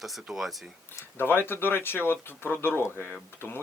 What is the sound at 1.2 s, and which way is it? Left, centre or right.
Speech, left.